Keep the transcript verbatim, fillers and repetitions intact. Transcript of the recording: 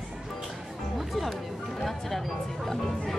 ナチュラルだよ。ナチュラルについた。